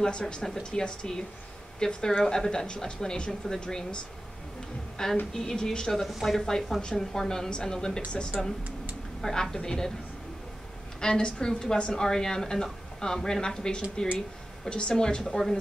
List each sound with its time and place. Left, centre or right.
0.0 s a woman's voice: left
8.3 s speech: centre
9.2 s a woman's voice: centre
11.0 s a woman's voice: left